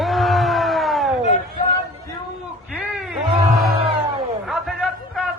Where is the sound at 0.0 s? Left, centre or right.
Centre.